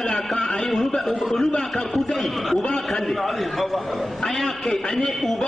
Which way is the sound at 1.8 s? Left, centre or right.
Centre.